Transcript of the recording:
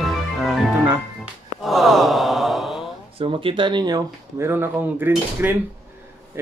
Ito na. So makita ninyo, meron akong green screen.